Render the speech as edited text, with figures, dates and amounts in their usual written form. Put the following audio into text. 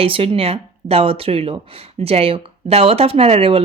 আইসইন না, দাওয়াত রইল। যাই হোক, দাওয়াত আপনারারে।